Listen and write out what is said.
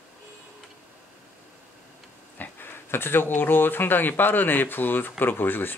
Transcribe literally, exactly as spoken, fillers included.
네, 전체적으로 상당히 빠른 AF 속도를 보여주고 있습니다.